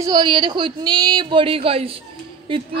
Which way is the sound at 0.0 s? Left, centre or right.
Centre.